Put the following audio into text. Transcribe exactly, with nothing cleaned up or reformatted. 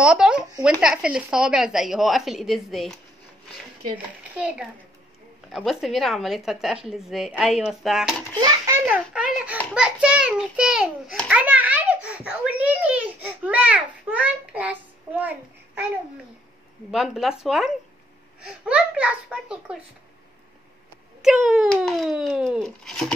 صوابعه وانت اقفل الصوابع زيه. هو قافل ايديه إزاي؟ كده. كده. بص ميرا عملتها، تقفل إزاي؟ أيوه صح. لا، أنا أنا بقى تاني تاني، أنا عارف. قولي لي math، one plus one، I don't mean. one plus one. one plus one equals اتنين.